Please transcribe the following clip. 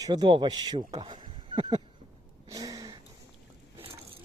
Чудова щука.